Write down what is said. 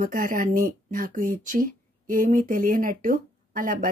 మమకారాన్ని నాకు ఇచ్చి ఏమీ తెలియనట్టు అలా.